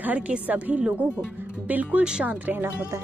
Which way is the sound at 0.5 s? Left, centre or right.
Right.